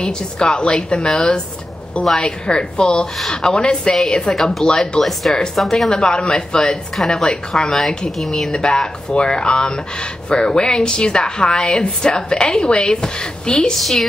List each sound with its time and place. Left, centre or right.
0.0 s a woman's voice: left
8.5 s a woman's voice: left
13.7 s a woman's voice: centre